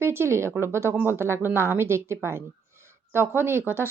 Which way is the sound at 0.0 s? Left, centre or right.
Right.